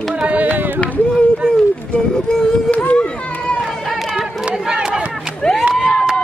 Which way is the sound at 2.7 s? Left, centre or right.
Left.